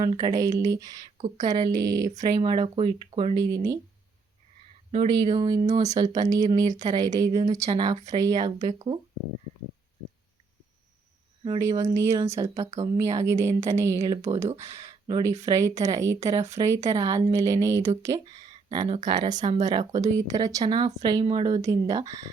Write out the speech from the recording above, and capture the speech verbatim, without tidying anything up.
ಒಂದು ಕಡೆ ಇಲ್ಲಿ ಕುಕ್ಕರಲ್ಲಿ ಫ್ರೈ ಮಾಡೋಕ್ಕೂ ಇಟ್ಕೊಂಡಿದ್ದೀನಿ. ನೋಡಿ, ಇದು ಇನ್ನೂ ಸ್ವಲ್ಪ ನೀರು ನೀರು ಥರ ಇದೆ, ಇದನ್ನು ಚೆನ್ನಾಗಿ ಫ್ರೈ ಆಗಬೇಕು. ನೋಡಿ, ಇವಾಗ ನೀರು ಒಂದು ಸ್ವಲ್ಪ ಕಮ್ಮಿ ಆಗಿದೆ ಅಂತಲೇ ಹೇಳ್ಬೋದು. ನೋಡಿ, ಫ್ರೈ ಥರ ಈ ಥರ ಫ್ರೈ ಥರ ಆದಮೇಲೆ ಇದಕ್ಕೆ ನಾನು ಖಾರ ಸಾಂಬಾರು ಹಾಕೋದು. ಈ ಥರ ಚೆನ್ನಾಗಿ ಫ್ರೈ ಮಾಡೋದ್ರಿಂದ.